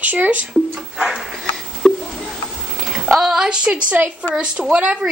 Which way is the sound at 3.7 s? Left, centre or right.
Right.